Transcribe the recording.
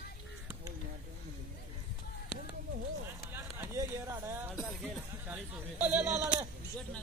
ये घेर।